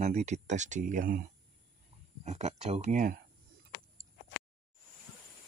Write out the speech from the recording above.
Nanti dites di yang agak jauhnya.